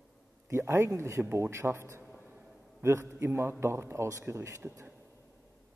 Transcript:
Die eigentliche Botschaft wird immer dort ausgerichtet.